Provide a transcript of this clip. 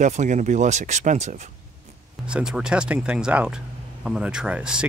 Definitely going to be less expensive. Since we're testing things out, I'm going to try a